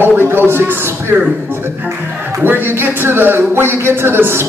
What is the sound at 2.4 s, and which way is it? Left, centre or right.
A man's voice, right.